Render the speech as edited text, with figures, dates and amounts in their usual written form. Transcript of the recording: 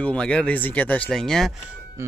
Bo'lmagan, rezinka tashlangan.